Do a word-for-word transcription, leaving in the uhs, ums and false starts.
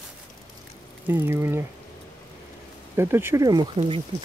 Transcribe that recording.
июня. Это черемуха уже так.